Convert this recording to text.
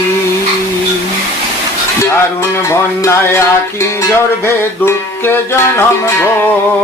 দারুণ বন্যায় আঁকি জর্ভে দুঃখে জনম।